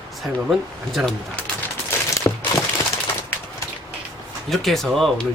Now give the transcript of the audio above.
사용하면 안전합니다. 이렇게 해서 오늘